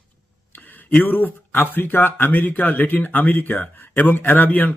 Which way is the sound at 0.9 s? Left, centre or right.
Left.